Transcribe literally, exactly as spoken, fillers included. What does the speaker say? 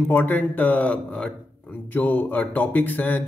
Important जो topics हैं।